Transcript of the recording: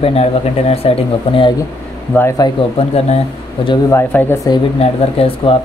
पे network internet setting open ही आएगी। Wifi को ओपन करना है और जो भी वाईफाई का सेविड नेटवर्क है उसको आप।